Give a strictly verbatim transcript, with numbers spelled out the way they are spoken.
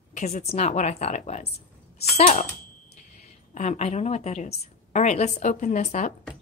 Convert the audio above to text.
'cause it's not what I thought it was. So, um, I don't know what that is. All right, let's open this up.